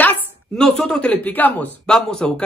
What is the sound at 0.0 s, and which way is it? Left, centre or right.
Speech, centre.